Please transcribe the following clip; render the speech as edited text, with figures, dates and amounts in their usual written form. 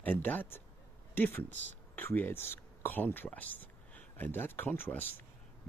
And that difference creates contrast. And that contrast